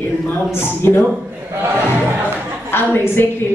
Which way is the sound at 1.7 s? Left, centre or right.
Right.